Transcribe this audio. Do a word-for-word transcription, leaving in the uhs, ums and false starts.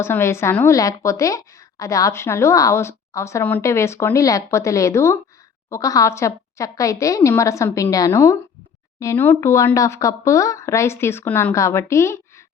కోసం వేసాను, లేకపోతే అది ఆప్షనల్, అవసరం ఉంటే వేసుకోండి, లేకపోతే లేదు. ఒక హాఫ్ చె చెక్క అయితే నిమ్మరసం పిండాను. నేను two and half cup rice తీసుకున్నాను కాబట్టి.